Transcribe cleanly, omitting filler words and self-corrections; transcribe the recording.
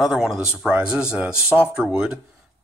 Another one of the surprises, softer wood.